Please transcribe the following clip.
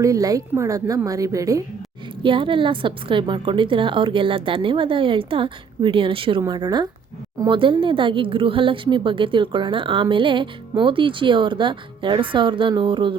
Like ಮಾಡೋದನ್ನ ಮರಿಬೇಡಿ. ಯಾರೆಲ್ಲ ಸಬ್ಸ್ಕ್ರೈಬ್ ಮಾಡ್ಕೊಂಡಿದ್ದೀರಾ ಅವ್ರಿಗೆಲ್ಲ ಧನ್ಯವಾದ ಹೇಳ್ತಾ ವಿಡಿಯೋನ ಶುರು ಮಾಡೋಣ. ಮೊದಲನೇದಾಗಿ ಗೃಹಲಕ್ಷ್ಮಿ ಬಗ್ಗೆ ತಿಳ್ಕೊಳ್ಳೋಣ. ಆಮೇಲೆ ಮೋದಿಜಿ ಅವ್ರದ 2100.